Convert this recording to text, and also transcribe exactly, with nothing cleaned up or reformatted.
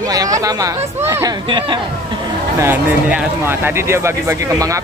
Yang pertama. Nah, ini, ini Asma. Tadi dia bagi-bagi kembang api.